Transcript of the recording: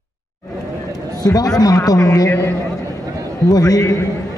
सुभाष महतो होंगे, वही।